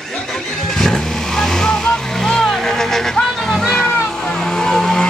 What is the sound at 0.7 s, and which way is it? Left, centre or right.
Vehicle, centre.